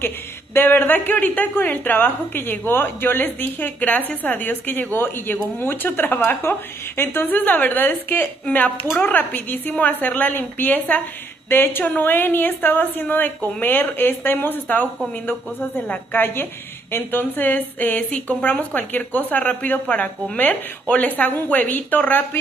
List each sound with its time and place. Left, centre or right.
0.6 s a woman's voice: left
6.5 s a woman's voice: left
7.2 s a woman's voice: left